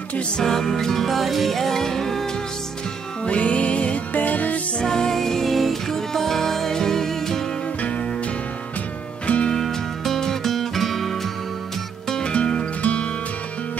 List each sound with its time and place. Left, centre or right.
0.4 s music: centre
1.0 s music: centre
3.3 s music: left
4.1 s music: left
4.8 s music: left
7.8 s music: left
9.2 s music: left
9.5 s music: centre
12.8 s music: left